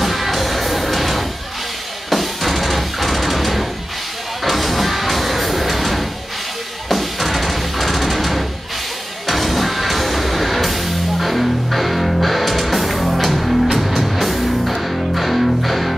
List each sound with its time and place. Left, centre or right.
0.0 s music: centre